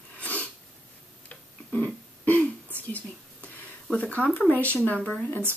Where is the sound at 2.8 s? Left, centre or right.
Left.